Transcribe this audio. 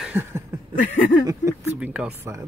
Subir em calçada.